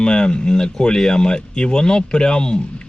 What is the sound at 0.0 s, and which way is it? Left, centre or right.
Speech, left.